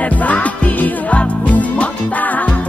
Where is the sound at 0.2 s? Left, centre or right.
Left.